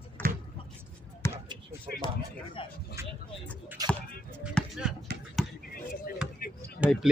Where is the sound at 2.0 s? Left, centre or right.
Centre.